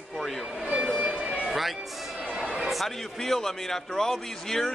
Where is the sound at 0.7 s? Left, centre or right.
Right.